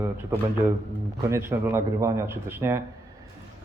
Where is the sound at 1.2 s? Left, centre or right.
Centre.